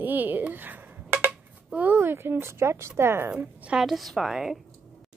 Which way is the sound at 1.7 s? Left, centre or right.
Right.